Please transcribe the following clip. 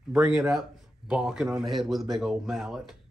Bring it up, bonk it on the head with a big old mallet.